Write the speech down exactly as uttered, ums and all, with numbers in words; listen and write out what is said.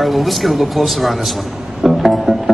Well, let's get a little closer on this one.